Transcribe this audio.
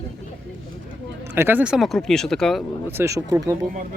А яка з них сама крупніша, така, цей, щоб крупно було?